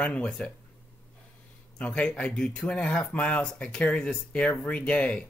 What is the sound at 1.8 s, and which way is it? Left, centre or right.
Speech, centre.